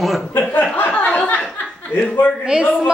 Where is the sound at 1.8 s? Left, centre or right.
Left.